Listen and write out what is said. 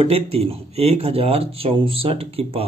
बटे 3 हो, 1064 की पावर।